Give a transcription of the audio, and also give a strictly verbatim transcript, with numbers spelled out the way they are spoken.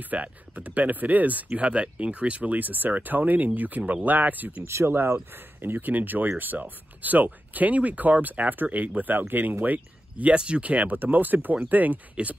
Fat. But the benefit is you have that increased release of serotonin and you can relax, you can chill out, and you can enjoy yourself. So can you eat carbs after eight without gaining weight? Yes, you can, but the most important thing is